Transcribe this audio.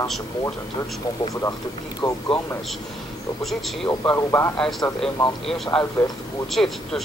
Moord- en drugsmokkelverdachte Kiko Gomez. De oppositie op Aruba eist dat Eman eerst uitlegt hoe het zit tussen.